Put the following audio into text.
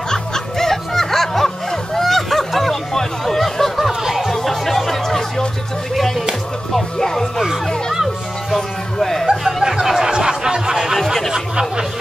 I'm not quite sure. So what's the object? Is the object of the game just to pop the balloon? From where? There's going to be.